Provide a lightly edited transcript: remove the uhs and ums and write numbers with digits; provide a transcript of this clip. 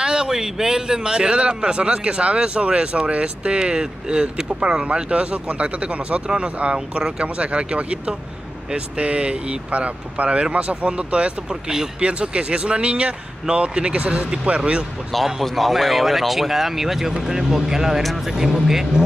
Nada, güey, ve el desmadre. Si eres de las personas que sabes sobre el tipo paranormal y todo eso, contáctate con nosotros a un correo que vamos a dejar aquí abajito. Y para ver más a fondo todo esto, porque yo pienso que si es una niña, no tiene que ser ese tipo de ruidos, pues. No, pues no, güey, obvio no, güey. La chingada, amigo, yo creo que le invoqué a la verga, no sé qué invoqué.